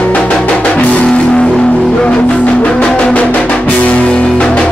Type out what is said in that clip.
Just swear.